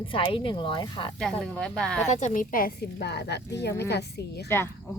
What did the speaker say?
ไซส์100ค่ะ จ้ะ100 บาท แล้วก็จะมี80 บาทแบบที่ยังไม่กัดสีค่ะ จ้ะโอ้